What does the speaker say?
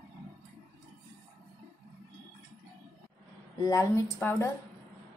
लाल मिर्च पाउडर।